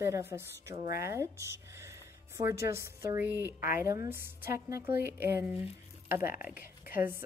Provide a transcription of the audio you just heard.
Bit of a stretch for just 3 items technically in a bag, because